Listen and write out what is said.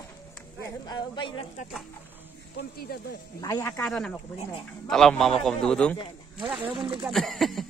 Talam mama kom dudung.